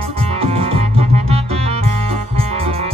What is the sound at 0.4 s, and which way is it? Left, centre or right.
Music, centre.